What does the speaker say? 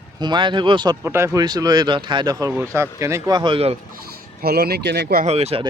সোমাই থাকোঁ, চটপটাই ফুৰিছিলোঁ এই ঠাইডোখৰবোৰ। চাওক কেনেকুৱা হৈ গ'ল, সলনি কেনেকুৱা হৈ গৈছে।